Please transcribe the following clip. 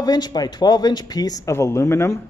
Inch by 12 inch piece of aluminum